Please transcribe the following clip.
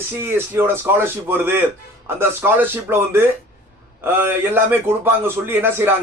SC எஸ்டியோட scholarship வருது, அந்த ஸ்காலர்ஷிப்ல வந்து எல்லாமே கொடுப்பாங்க சொல்லி என்ன செய்யறாங்க.